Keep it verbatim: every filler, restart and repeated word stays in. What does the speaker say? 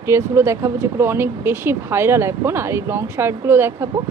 ড্রেসগুলো দেখাবো যেগুলো অনেক বেশি ভাইরাল এখন, আর এই লং শার্টগুলো দেখাবো।